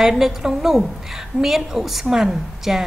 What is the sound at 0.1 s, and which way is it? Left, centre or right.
A woman's voice, centre.